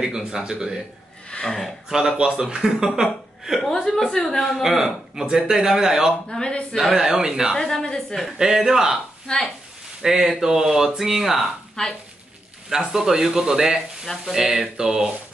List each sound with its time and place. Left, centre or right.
0.0 s speech: centre
1.3 s speech: left
1.9 s speech: centre
3.7 s a woman's voice: centre
4.6 s speech: centre
6.2 s speech: left
6.8 s speech: centre
7.5 s a woman's voice: centre
8.4 s speech: centre
9.3 s speech: centre
10.0 s speech: centre
12.6 s speech: centre